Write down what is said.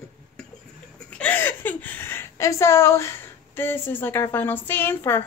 And so this is like our final scene for